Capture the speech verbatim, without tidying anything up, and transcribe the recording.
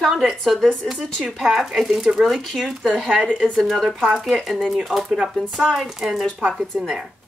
Found it. So this is a two pack. I think they're really cute. The head is another pocket, and then you open up inside and there's pockets in there.